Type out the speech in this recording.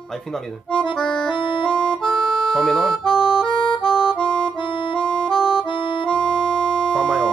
Aí finaliza. Sol menor, Fá maior.